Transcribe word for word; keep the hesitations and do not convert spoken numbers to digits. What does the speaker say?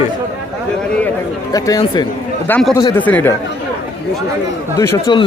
একটাই আনছেন। দাম কত চাইতেছেন এটা? দুইশো চল্লিশ।